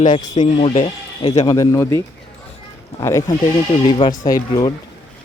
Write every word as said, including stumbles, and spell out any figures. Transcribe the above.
Relaxing মোডে। এই যে আমাদের নদী, আর এখান থেকে কিন্তু river side road.